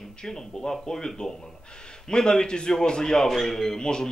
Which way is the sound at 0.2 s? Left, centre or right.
Centre.